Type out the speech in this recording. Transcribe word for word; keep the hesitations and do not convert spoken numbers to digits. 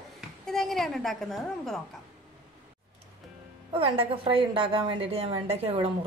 ഇതെങ്ങനെയാണ് ഉണ്ടാക്കുന്നത് നമുക്ക് നോക്കാം. അപ്പോൾ വെണ്ടയ്ക്ക ഫ്രൈ ഉണ്ടാക്കാൻ വേണ്ടിയിട്ട് ഞാൻ വെണ്ടയ്ക്ക ഇവിടെ മുറി